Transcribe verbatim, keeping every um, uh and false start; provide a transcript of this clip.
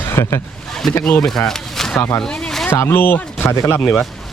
ได้จักโลไหมคะสามพันสามโลขายแต่กระลำนี่วะ